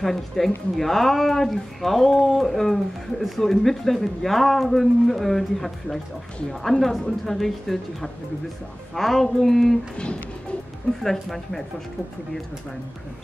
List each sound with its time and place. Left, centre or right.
0.0 s speech: centre
11.0 s speech: centre